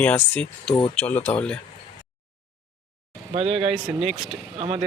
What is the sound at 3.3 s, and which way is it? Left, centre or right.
Speech, right.